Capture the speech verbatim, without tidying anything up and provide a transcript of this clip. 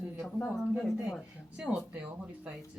예쁜 것 같긴 한데 적당한 게 예쁜 것 같아요. 지금 어때요? 허리 사이즈?